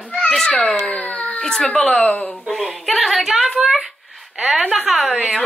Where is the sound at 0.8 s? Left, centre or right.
Left.